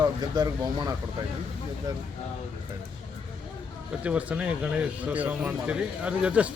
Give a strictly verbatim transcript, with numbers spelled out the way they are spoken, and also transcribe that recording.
ಗೆದ್ದವ್ರಿಗೆ ಬಹುಮಾನ ಕೊಡ್ತಾಯಿದ್ವಿ, ಗೆದ್ದವ್ರಿಗೆ ಕೊಡ್ತಾಯಿದ್ವಿ. ಪ್ರತಿ ವರ್ಷನೇ ಗಣೇಶೋತ್ಸವ ಮಾಡ್ತೀರಿ, ಅದ್ರ ಜೊತೆ.